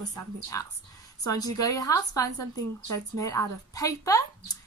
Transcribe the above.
Something else. So I want you to go to your house, find something that's made out of paper.